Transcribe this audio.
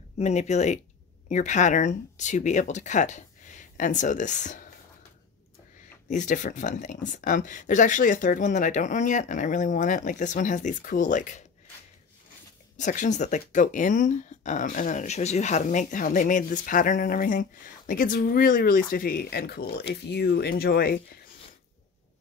manipulate your pattern to be able to cut and sew these different fun things. There's actually a third one that I don't own yet, and I really want it. Like this one has these cool like sections that like go in, and then it shows you how they made this pattern and everything. Like it's really, really spiffy and cool if you enjoy